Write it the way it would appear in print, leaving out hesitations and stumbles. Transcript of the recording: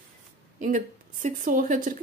இங்கே 6 OH இருக்கு.